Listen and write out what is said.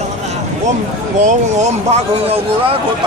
我唔怕佢，我覺得佢。